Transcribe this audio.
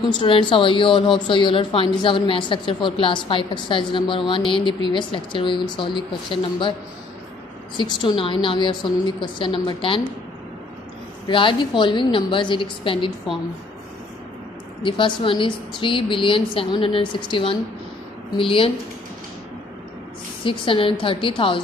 Students, how are you all? Hope so you all are fine. This is our math lecture for class 5, exercise number 1A. In the previous lecture we will solve the question number 6 to 9. Now we are solving the question number 10. Write the following numbers in expanded form. The first one is 3,761,630,000.